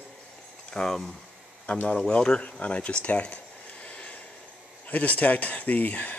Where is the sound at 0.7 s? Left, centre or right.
Centre.